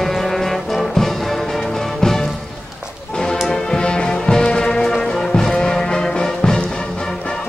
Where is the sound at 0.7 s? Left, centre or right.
Centre.